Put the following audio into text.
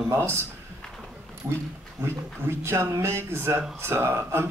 Mouth, we can make that.